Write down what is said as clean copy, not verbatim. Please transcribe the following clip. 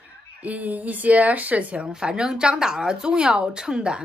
一些事情，反正长大了总要承担。